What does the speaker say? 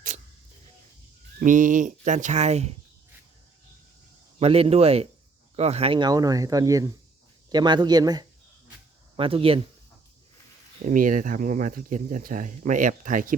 มีจานชาย มาเล่นด้วย ก็หายเหงาหน่อยตอนเย็น แกมาทุกเย็นไหม มาทุกเย็น ไม่มีอะไรทำก็มาทุกเย็นจานชาย มาแอบถ่ายคลิป